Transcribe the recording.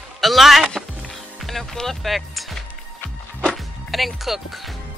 Alive and in full effect. I didn't cook.